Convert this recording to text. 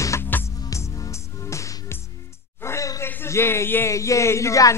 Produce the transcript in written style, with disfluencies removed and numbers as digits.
Yeah, you got.